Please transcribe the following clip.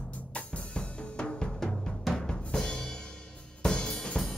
(no speech)